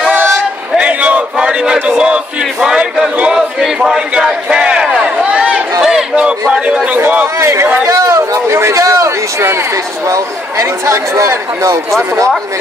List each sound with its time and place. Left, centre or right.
0.1 s a sound: right
0.7 s a sound: right
2.6 s speech: centre
4.8 s run: centre
5.8 s a sound: centre
6.5 s a man's voice: centre
7.3 s chatter: right
7.8 s speech: right
10.6 s speech: right